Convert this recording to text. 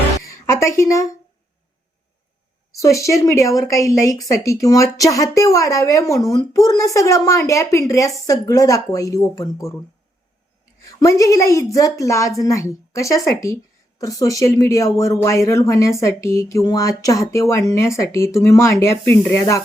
आता ही ना सोशल मीडियावर काही लाईकसाठी किंवा चाहते वाढावे म्हणून पूर्ण सगळं मांड्या पिंढऱ्या सगळं दाखवायली ओपन करून. म्हणजे हिला इज्जत लाज नाही. कशासाठी? तर सोशल मीडियावर व्हायरल होण्यासाठी किंवा चाहते वाढण्यासाठी तुम्ही मांड्या पिंढऱ्या.